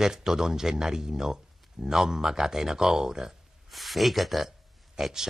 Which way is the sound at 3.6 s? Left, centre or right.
Centre.